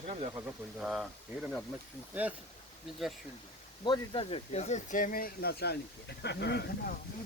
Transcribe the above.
Ha. Deyirəm yadıma düşmür. Эс биджа шулди. Боди даже. Эс цеми начальники.